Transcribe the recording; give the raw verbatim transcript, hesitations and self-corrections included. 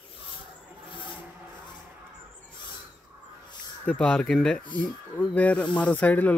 ഇത് പാർക്കിന്റെ വേറെ മറു സൈഡിലുള്ള.